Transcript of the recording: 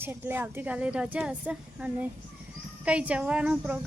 છે, એટલે આવતીકાલે રજા હશે અને કંઈ જવાનો પ્રોગ્રામ.